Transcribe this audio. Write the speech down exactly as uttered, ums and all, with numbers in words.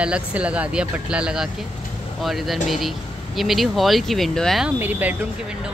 अलग से लगा दिया पटला लगा के। और इधर मेरी, ये मेरी हॉल की विंडो है, मेरी बेडरूम की विंडो।